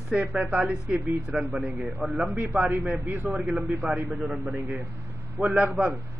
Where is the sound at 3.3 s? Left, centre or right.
Centre.